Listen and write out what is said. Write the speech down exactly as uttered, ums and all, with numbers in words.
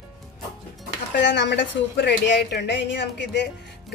അപ്പോൾ ഇതാ നമ്മുടെ സൂപ്പ് റെഡി ആയിട്ടുണ്ട്. ഇനി നമുക്കിത്